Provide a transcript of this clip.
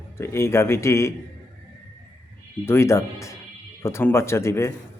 তো এই গাভীটি দুই দাঁত, প্রথম বাচ্চা দিবে।